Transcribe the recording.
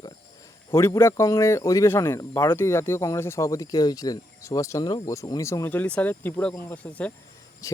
হরিপুরা কংগ্রেস অধিবেশনের ভারতীয় জাতীয় কংগ্রেসের সভাপতি কে হয়েছিলেন? সুভাষচন্দ্র বসু। 1939 সালে ত্রিপুরা কংগ্রেসে।